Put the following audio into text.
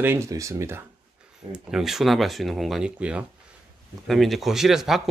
레인지도 있습니다. 여기 수납할 수 있는 공간이 있고요. 그다음에 이제 거실에서 밖으로.